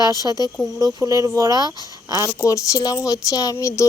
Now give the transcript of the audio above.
তার সাথে কুমড়ো ফুলের বড়া, আর করছিলাম হচ্ছে আমি।